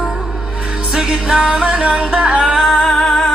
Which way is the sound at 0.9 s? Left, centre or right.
Centre.